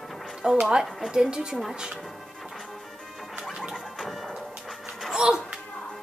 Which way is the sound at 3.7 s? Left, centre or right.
Centre.